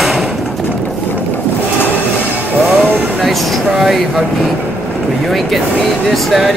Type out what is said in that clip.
Oh, nice try, Huggy. But you ain't getting me this that